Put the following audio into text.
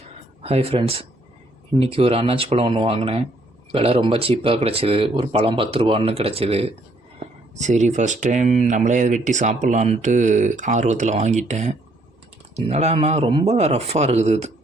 Hi friends, இன்றைக்கி ஒரு அன்னாச்சி பழம் ஒன்று வாங்கினேன். விலை ரொம்ப சீப்பாக கிடச்சிது. ஒரு பழம் 10 ரூபான்னு கிடச்சிது. சரி, ஃபஸ்ட் டைம் நம்மளே அதை வெட்டி சாப்பிட்லான்ட்டு ஆர்வத்தில் வாங்கிட்டேன். என்னடான்னா ரொம்ப ரஃப்பாக இருக்குது.